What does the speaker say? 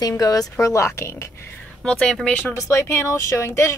Same goes for locking. Multi-informational display panel showing digital.